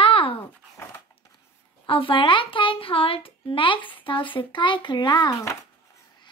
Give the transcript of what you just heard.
A Valentine heart makes the sky glow.